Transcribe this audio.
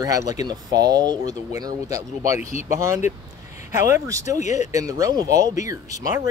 Had like in the fall or the winter with that little bite of heat behind it. However, still yet, in the realm of all beers, my